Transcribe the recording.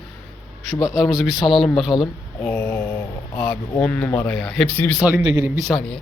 Şu balıklarımızı bir salalım bakalım. Oo abi 10 numara ya. Hepsini bir salayım da geleyim bir saniye.